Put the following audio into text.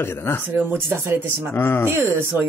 わけだな。それを持ち出されてしまったっていう、そういう。